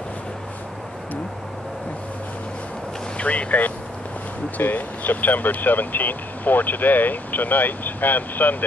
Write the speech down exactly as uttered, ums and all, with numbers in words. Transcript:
three A September seventeenth for today, tonight, and Sunday.